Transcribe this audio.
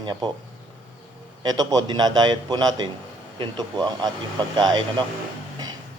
Niya po. Ito po, dinadayet po natin. Ito po ang ating pagkain, ano?